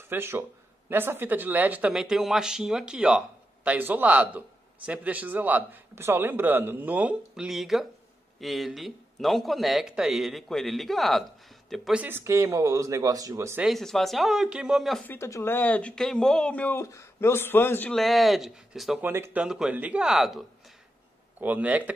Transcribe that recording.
Fechou. Nessa fita de LED também tem um machinho aqui, ó. Tá isolado. Sempre deixa isolado. E, pessoal, lembrando, não liga ele, não conecta ele com ele ligado. Depois vocês queimam os negócios de vocês, vocês falam assim, ah, queimou minha fita de LED, queimou meus fãs de LED. Vocês estão conectando com ele ligado. Conecta.